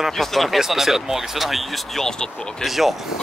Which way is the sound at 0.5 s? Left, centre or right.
Centre.